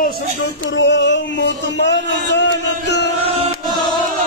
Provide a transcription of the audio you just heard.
اوس ڈُکرومُت مرضن تہٕ۔